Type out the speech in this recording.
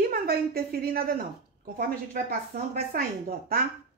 Mas não vai interferir em nada, não. Conforme a gente vai passando, vai saindo, ó, tá?